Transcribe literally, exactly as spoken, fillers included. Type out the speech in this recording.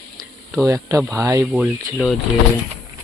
তো একটা ভাই বলছিল যে।